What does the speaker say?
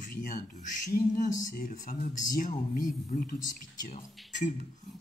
Vient de Chine, c'est le fameux Xiaomi Bluetooth Speaker Cube.